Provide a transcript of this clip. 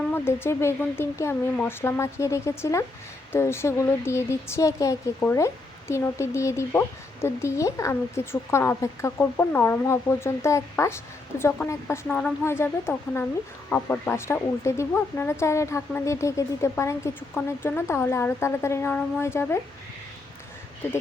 মধ্যে যে বেগুন তিনটি আমি মশলা মাখিয়ে রেখেছিলাম, তো সেগুলো দিয়ে দিচ্ছি একে একে করে, তিনটি দিয়ে দিব। তো দিয়ে আমি কিছুক্ষণ অপেক্ষা করব নরম হওয়া পর্যন্ত এক পাশ। তো যখন এক পাশ নরম হয়ে যাবে তখন আমি অপর পাশটা উল্টে দিব। আপনারা চাইলে ঢাকনা দিয়ে ঢেকে দিতে পারেন কিছুক্ষণের জন্য, তাহলে আরও তাড়াতাড়ি নরম হয়ে যাবে। তো।